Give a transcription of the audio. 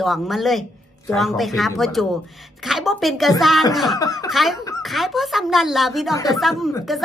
องมาเลย จองไปหาพ่อโจ ขายบ่เป็นกะซ่างค่ะ ขายพอส่ำนั่นล่ะพี่น้อง กะส่